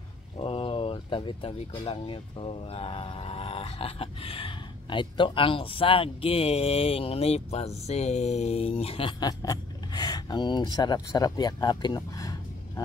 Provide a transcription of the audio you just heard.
Oh, tabi-tabi ko lang ito. Ito ang saging ni Pasing. Ang sarap-sarap yakapin, no?